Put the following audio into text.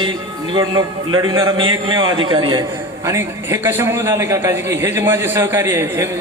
निवडणूक लढविणारा मी एकमेव अधिकारी आहे. आणि हे कशामुळे झालं का काय की हे जे माझे सहकारी आहेत हे.